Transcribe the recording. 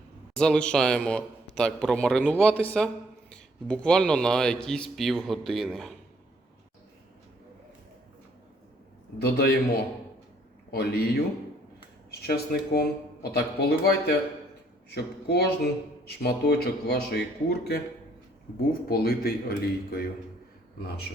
Залишаємо так промаринуватися буквально на якісь півгодини. Додаємо олію з часником. Отак поливайте, щоб кожен шматочок вашої курки був политий олійкою нашою.